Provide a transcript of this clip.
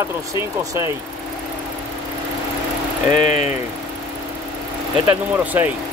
4, 5, 6. Este es el número 6.